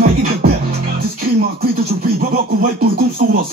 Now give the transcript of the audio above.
Mij in de bed. Het is crime, maar ik weet dat je weet welke white boy komt zoals.